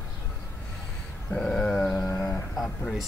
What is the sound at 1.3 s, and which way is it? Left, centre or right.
Dog, centre.